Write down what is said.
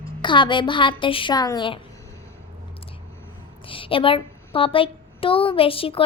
খাবে ভাতের সঙ্গে। এবার পাপা একটু বেশি করে।